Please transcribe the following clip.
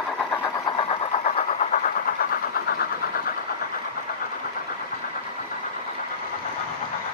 (no speech)